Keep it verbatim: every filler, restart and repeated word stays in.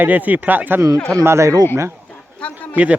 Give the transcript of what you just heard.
ได้ที่พระท่านท่านมาหลายรูปนะ มีแต่